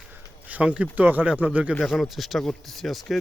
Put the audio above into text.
সংক্ষিপ্ত আকারে আপনাদেরকে দেখানোর চেষ্টা করতেছি আজকে।